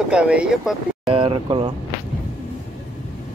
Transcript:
Cabello, papi. Agarró color.